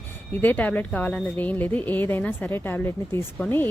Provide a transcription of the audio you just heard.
ఇదే ట్యాబ్లెట్ కావాలనేది ఏం లేదు, ఏదైనా సరే ట్యాబ్లెట్ని తీసుకొని.